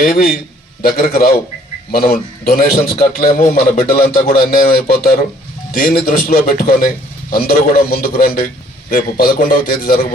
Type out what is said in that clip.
ఏవి దగ్గరకు రావు. మనం డొనేషన్స్ కట్టలేము, మన బిడ్డలంతా కూడా అన్యాయం అయిపోతారు. దీన్ని దృష్టిలో పెట్టుకొని అందరూ కూడా ముందుకు రండి. రేపు 11వ తేదీ జరగబోయే.